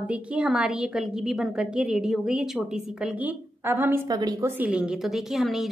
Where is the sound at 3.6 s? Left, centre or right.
Right.